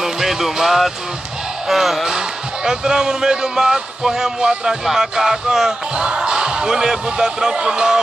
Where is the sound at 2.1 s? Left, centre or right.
Centre.